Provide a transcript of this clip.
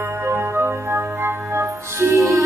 She.